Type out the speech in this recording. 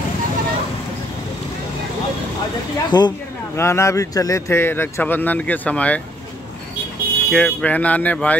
खूब गाना भी चले थे रक्षाबंधन के समय के बहना ने भाई।